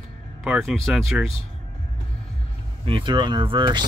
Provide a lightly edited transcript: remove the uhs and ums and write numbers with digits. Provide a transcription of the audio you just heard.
Parking sensors. When you throw it in reverse,